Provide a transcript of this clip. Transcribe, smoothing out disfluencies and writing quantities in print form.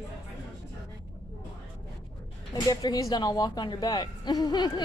Maybe after he's done, I'll walk on your back.